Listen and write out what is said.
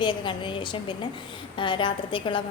ഒക്കെ കണ്ടതിന് ശേഷം പിന്നെ രാത്രിത്തേക്കുള്ള.